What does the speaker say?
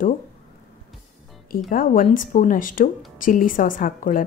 ಈಗ 1 ಸ್ಪೂನಷ್ಟು chilli sauce ಹಾಕ್ಕೊಳ್ಳೋಣ.